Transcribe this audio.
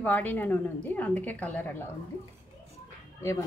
వాడిన నూనె ఉంది, అందుకే కలర్ అలా ఉంది. ఏమన్నా.